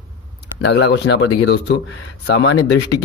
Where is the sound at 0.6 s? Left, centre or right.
Left.